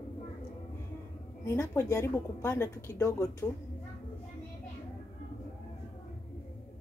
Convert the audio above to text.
Ninapojaribu kupanda tu kidogo tu.